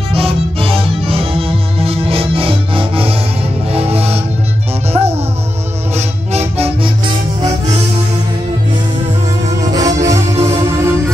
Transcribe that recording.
(no speech)